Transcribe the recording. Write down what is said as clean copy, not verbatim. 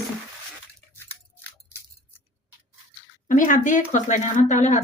আমি হাত দিয়ে খসলাই না, আমার তাহলে হাত।